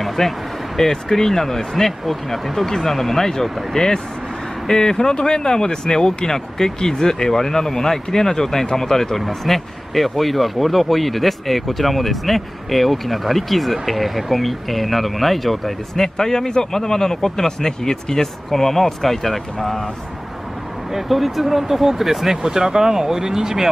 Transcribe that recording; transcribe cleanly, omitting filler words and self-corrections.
ません。スクリーンなどですね、大きな転倒傷などもない状態です。フロントフェンダーもですね、大きな苔傷、割れなどもない綺麗な状態に保たれておりますね。ホイールはゴールドホイールです。こちらもですね、大きなガリ傷、へこみなどもない状態ですね。タイヤ溝まだまだ残ってますね。ひげ付きです。このままお使いいただけます。倒立フロントフォークですね、こちらからのオイルにじみは